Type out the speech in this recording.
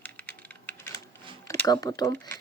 Така потім.